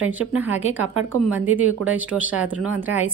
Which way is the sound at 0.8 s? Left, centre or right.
Right.